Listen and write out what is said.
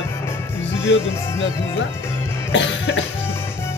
Üzülüyordum sizin adınıza.